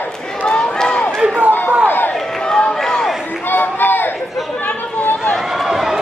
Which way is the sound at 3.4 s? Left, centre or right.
Left.